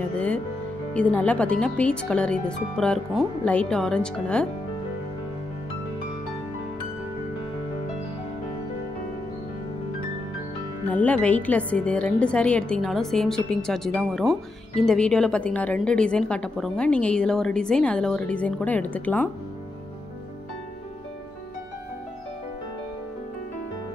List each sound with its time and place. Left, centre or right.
0.9 s a woman's voice: centre
11.1 s a woman's voice: centre